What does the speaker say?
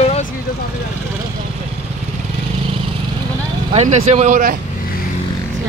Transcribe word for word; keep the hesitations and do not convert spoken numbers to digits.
भाई नशे में हो रहा है।